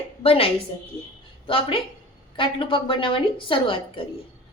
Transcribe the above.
બનાવી શકીએ. તો આપણે કાટલું પાક બનાવવાની શરૂઆત કરીએ.